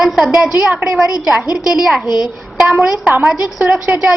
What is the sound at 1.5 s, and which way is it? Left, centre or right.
Speech, centre.